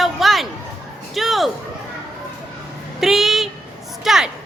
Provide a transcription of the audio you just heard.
1, 2, 3, start.